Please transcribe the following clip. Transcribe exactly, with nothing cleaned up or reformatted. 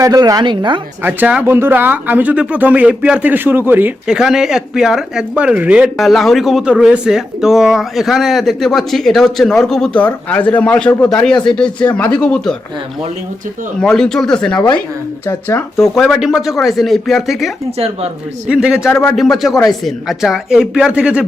Pedal running না? আচ্ছা বন্ধুরা, আমি যদি প্রথমে এই পেয়ার থেকে শুরু করি, এখানে এক পেয়ার একবার রেড লাহোরি কবুতর রয়েছে। তো এখানে দেখতে পাচ্ছি এটা হচ্ছে নর কবুতর, আর যেটা মালসার উপর দাঁড়িয়ে আছে এটা হচ্ছে মাদি কবুতর। হ্যাঁ, মল্ডিং হচ্ছে তো। মল্ডিং চলতেছে না ভাই? আচ্ছা আচ্ছা, তো কয়বার ডিম বাচ্চা করাইছেন এই পেয়ার থেকে? তিন চারবার হয়েছে। তিন থেকে চারবার ডিম বাচ্চা করাইছেন। আচ্ছা, এই পেয়ার থেকে যে